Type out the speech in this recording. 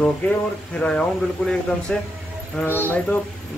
धोके और फिर आया हूँ बिल्कुल एकदम से, नहीं तो।